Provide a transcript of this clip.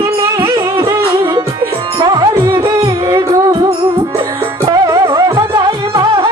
মরি গো। ও।